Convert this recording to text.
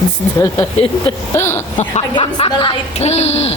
The light. Against the light.